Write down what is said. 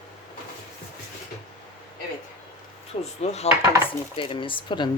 Evet, tuzlu halkalı simitlerimiz fırında.